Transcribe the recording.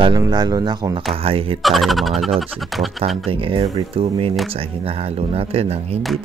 Lalong-lalo na kung naka-high heat tayo mga lods. Importante every 2 minutes ay hinahalo natin nang hindi